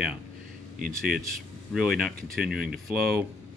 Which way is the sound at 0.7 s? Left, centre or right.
Right.